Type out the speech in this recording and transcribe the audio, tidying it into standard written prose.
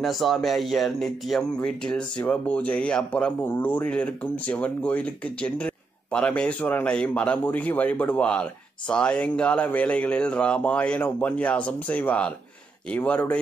சின்னசாமி ஐயர் நித்தியம் வீட்டில் சிவபூஜை, அப்புறம் உள்ளூரில் இருக்கும் சிவன் கோயிலுக்கு சென்று பரமேஸ்வரனை மனமுருகி வழிபடுவார். சாயங்கால வேளைகளில் ராமாயண உபன்யாசம் செய்வார். இவருடைய